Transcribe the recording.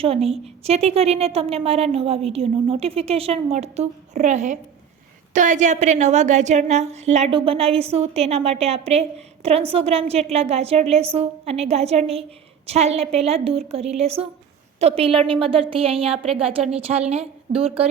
નહીં, જેથી કરીને તમને મારા નવા વિડીયોનું નોટિફિકેશન મળતું રહે. તો આજે આપણે નવા ગાજરના લાડુ બનાવીશું. તેના માટે આપણે 300 ગ્રામ જેટલા ગાજર લેશું અને ગાજરની છાલને પહેલાં દૂર કરી લેશું. તો પીલરની મદદથી અહીંયા આપણે ગાજરની છાલને દૂર કરી.